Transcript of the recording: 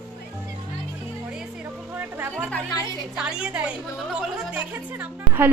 ঘরে এসে এরকম ধরনের একটা ব্যবহার তাড়িয়ে দেয়, কখনো দেখেছেন আপনারা?